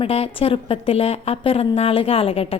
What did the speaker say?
നമ്മുടെ ചെറുപ്പത്തിൽ ആ പിറന്നാൾ കാലഘട്ടം.